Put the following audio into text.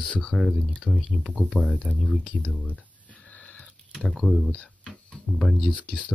Засыхают, и никто их не покупает, они выкидывают. Такой вот бандитский.